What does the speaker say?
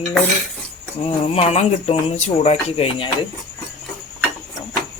നല്ലൊരു മണം കിട്ടുമെന്ന് ചൂടാക്കി കഴിഞ്ഞാൽ.